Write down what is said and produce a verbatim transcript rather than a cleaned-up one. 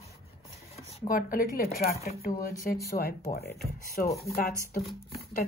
Got a little attracted towards it, so I bought it. So that's the that's.